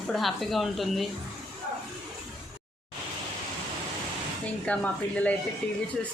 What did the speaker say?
ఇప్పుడు హ్యాపీగా ఉంటుంది. ఇంకా మా పిల్లలైతే టీవీ చూసి.